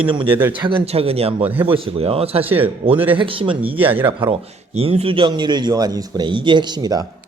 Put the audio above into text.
있는 문제들 차근차근히 한번 해보시고요. 사실 오늘의 핵심은 이게 아니라 바로 인수정리를 이용한 인수분해, 이게 핵심이다.